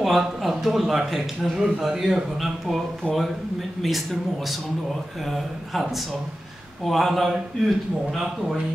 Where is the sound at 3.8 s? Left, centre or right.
Centre.